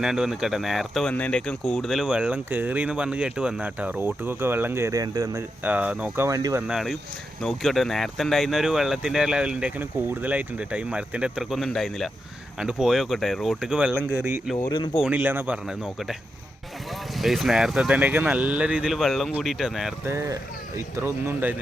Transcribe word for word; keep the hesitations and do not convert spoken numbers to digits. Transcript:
വന്ന് നിൽക്കട്ടെ. നേരത്തെ വന്നതിന്റെയൊക്കെ കൂടുതൽ വെള്ളം കയറി എന്ന് പറഞ്ഞ് കേട്ട് വന്നാട്ടോ. റോട്ടിക്കൊക്കെ വെള്ളം കയറിയാണ്ട് വന്ന് ആ, നോക്കാൻ വേണ്ടി വന്നാണ്. നോക്കിയോട്ടെ, നേരത്തെ ഉണ്ടായിരുന്ന ഒരു വെള്ളത്തിന്റെ ലെവലിന്റെയൊക്കെ കൂടുതലായിട്ടുണ്ട് കേട്ടോ. ഈ മരത്തിന്റെ അത്രക്കൊന്നും ഉണ്ടായിരുന്നില്ല. അതുകൊണ്ട് പോയോക്കട്ടെ. റോട്ടിക്ക് വെള്ളം കയറി ലോറി ഒന്നും പോണില്ല എന്നാണ് പറഞ്ഞത്. നോക്കട്ടെ ഗയ്സ്, നേരത്തെ തന്നെയൊക്കെ നല്ല രീതിയിൽ വെള്ളം കൂടിയിട്ടാണ്. നേരത്തെ ഇത്ര ഒന്നും ഉണ്ടായിരുന്നില്ല.